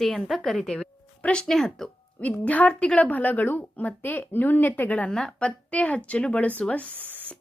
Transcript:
ಅಂತ ಕರಿತೇವೆ. ಪ್ರಶ್ನೆ 10: ವಿದ್ಯಾರ್ಥಿಗಳ ಬಲಗಳು ಮತ್ತು ನ್ಯೂನ್ಯತೆಗಳನ್ನು ಪತ್ತೆ ಹಚ್ಚಲು ಬಳಸುವ.